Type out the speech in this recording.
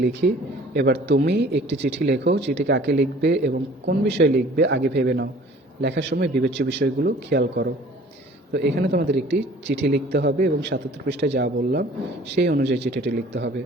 লিখি। এবার তুমি একটি চিঠি লেখো। চিঠি কাকে লিখবে এবং কোন বিষয়ে লিখবে আগে ভেবে নাও। লেখার সময় বিবেচ্য বিষয়গুলো খেয়াল করো। তো এখানে তোমাদের একটি চিঠি লিখতে হবে এবং 77 পৃষ্ঠায় যা বললাম সেই অনুযায়ী চিঠিটি লিখতে হবে।